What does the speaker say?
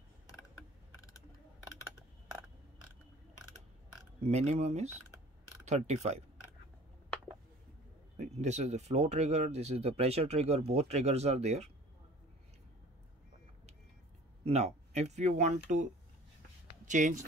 Minimum is 35. This is the flow trigger, this is the pressure trigger, both triggers are there. Now if you want to change